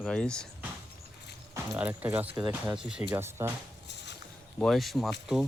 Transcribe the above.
Guys, আরেকটা গাছকে দেখা যাচ্ছে, সেই গাছটা বয়স মাত্র।